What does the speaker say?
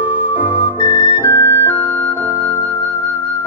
(no speech)